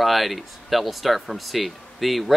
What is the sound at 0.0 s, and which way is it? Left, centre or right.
Speech, centre.